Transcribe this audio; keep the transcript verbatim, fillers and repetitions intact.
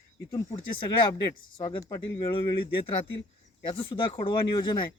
इथून पुढचे सगळे अपडेट्स स्वागत पाटील वेळोवेळी देत राहतील. याचं सुद्धा खोडवा नियोजन आहे.